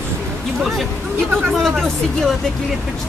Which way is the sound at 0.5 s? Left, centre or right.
Centre.